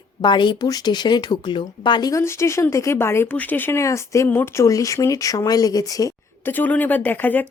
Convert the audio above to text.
বারুইপুর স্টেশনে ঢুকলো। বালিগঞ্জ স্টেশন থেকে বারুইপুর স্টেশনে আসতে মোট 40 মিনিট সময় লেগেছে। তো চলুন এবার দেখা যাক।